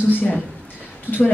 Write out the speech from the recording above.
Social. Toutefois,